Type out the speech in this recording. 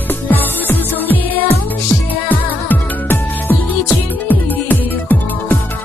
老祖宗留下一句话。